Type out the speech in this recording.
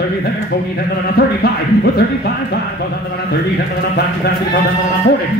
30, 40, 35, 35, 5, 30, 10, 5, 5, 40.